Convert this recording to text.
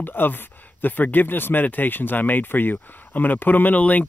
Of the forgiveness meditations I made for you. I'm going to put them in a link.